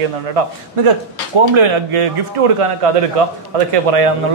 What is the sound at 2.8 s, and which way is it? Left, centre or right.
Speech, right.